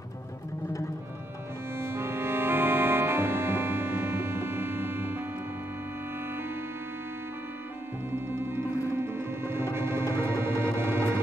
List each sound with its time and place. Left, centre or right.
1.8 s music: right
8.1 s music: right